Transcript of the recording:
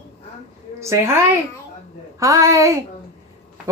Say hi. Hi.